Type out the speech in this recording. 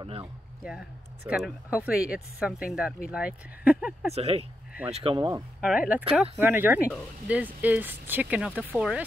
Now. Yeah. It's kind of, hopefully it's something that we like. So hey, why don't you come along? All right, let's go. We're on a journey. This is chicken of the forest.